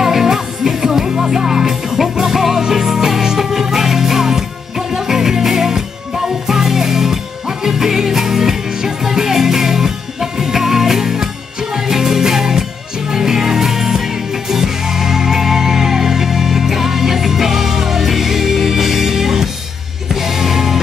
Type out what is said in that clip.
Раз не целуй глаза у прохожих с тем, что плевали в нас, гордо выпили, да упали от любви навзрыд, часто верили, да предали нас. Человек теперь, человеком сын, конец боли. Где?